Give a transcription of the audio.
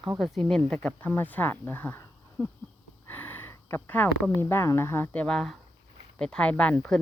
เขาก็สิเน้นแต่กับธรรมชาตินะคะ กับข้าวก็มีบ้างนะคะ แต่ว่าไปถ่ายบ้านเพิ่น